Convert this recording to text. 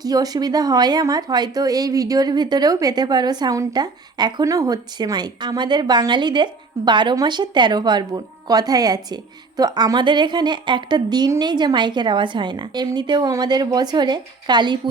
কি অসুবিধা হয় আমার, হয়তো এই ভিডিওর ভিতরেও পেতে পারো সাউন্ডটা। এখনও হচ্ছে মাইক। আমাদের বাঙালিদের 12 মাসে 13 পার্বণ কথাই আছে, তো আমাদের এখানে একটা দিন নেই যে মাইকের আওয়াজ হয় না। এমনিতেও আমাদের বছরে কালী।